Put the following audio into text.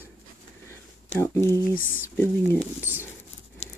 Without me spilling it.